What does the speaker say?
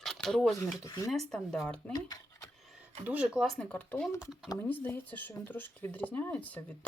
Розмір тут нестандартний. Дуже класний картон. Мені здається, що він трошки відрізняється від